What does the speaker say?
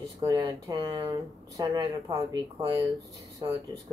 Just go downtown. Sunrise will probably be closed, so I'll just go.